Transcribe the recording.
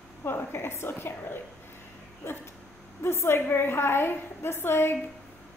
Well, okay, I still can't really lift this leg very high. This leg,